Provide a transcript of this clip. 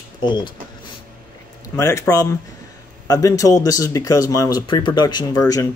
old. My next problem, I've been told this is because mine was a pre-production version.